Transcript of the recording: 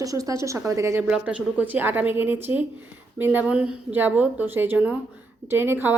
সুস্থ আছো। সকাল থেকে যে ব্লগটা শুরু করছি, আটা মেখে নিচ্ছি, বৃন্দাবন যাব, তো সেই জন্য ট্রেনে খাওয়া।